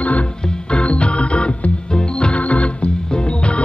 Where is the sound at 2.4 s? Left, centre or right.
Left.